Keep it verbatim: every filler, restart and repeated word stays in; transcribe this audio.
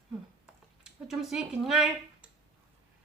ป้าจุ๋มซีกินง่าย